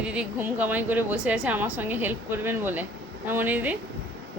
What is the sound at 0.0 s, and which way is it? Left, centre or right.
A woman's voice, centre.